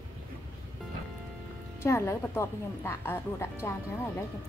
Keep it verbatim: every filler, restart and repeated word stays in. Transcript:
ចាឥឡូវបន្ទាប់ពីខ្ញុំដាក់ដួសដាក់ចានចឹងឥឡូវខ្ញុំ